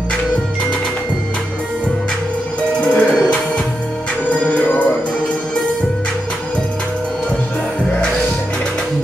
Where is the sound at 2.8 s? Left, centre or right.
Left.